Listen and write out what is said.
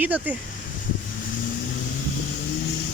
Обідати.